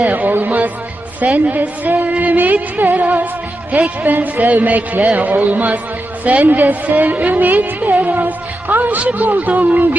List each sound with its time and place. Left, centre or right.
0.1 s a sound: right
1.2 s a woman's voice: right
7.9 s music: right
9.4 s a woman's voice: right